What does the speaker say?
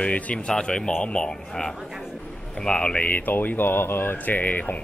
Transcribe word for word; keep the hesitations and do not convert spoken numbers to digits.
去尖沙咀望一望啊，咁啊嚟到呢個即係紅。